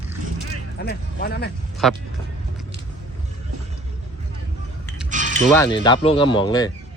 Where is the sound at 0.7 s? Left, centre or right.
Left.